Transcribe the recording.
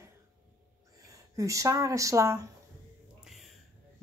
Huzarensla.